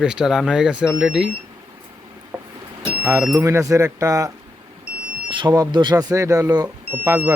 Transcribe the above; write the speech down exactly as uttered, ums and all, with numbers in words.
পেজটা রান হয়ে গেছে অলরেডি। আর লুমিনাসের একটা স্বভাব দোষ আছে, এটা হলো পাঁচবার।